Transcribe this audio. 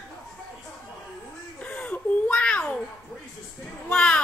Wow. Wow.